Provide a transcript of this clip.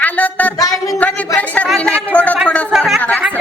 आलं तर कधी प्रेशर नाही, थोडं थोडं सोडणार असं.